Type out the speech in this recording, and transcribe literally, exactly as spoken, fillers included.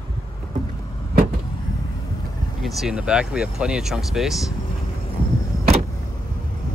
You can see in the back we have plenty of trunk space.